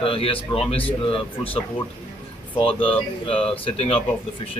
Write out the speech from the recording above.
He has promised full support for the setting up of the fishing.